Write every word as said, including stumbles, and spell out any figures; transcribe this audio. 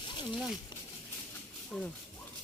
Ano lang? Ano?